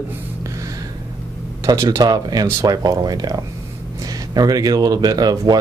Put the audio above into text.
Touch the top and swipe all the way down. Now we're going to get a little bit of what